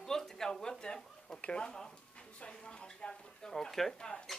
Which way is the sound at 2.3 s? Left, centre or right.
Left.